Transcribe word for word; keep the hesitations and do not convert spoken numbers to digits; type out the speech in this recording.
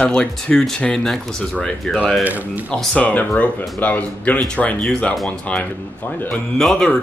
I have like two chain necklaces right here that I have also never opened, but I was gonna try and use that one time, couldn't find it. Another